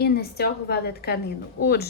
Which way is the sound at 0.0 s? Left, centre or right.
Left.